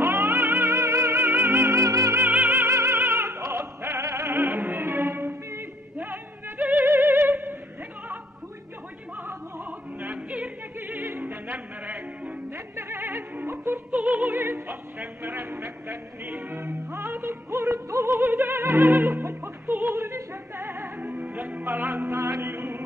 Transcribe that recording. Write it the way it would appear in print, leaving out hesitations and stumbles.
Hát a szem! Mi szenvedő? Legalább tudja, hogy imádlak. Nem. Írj neki! De nem merek. Nem mered? Akkor szólj! Azt sem merem megtenni. Hát akkor dolold el, hogyha szólni sem mer. De Spalanzani.